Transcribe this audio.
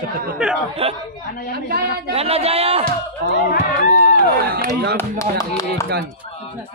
Yan na, Jaya. Ikan.